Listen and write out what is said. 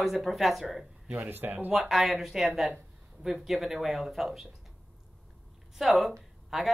As a professor, You understand. What I understand that we've given away all the fellowships. So I got